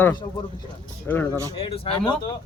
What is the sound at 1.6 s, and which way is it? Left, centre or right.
Speech, centre.